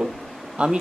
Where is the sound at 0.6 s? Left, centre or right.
Right.